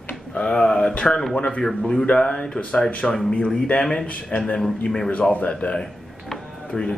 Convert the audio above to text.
Turn one of your blue die to a side showing melee damage, and then you may resolve that die. 3 to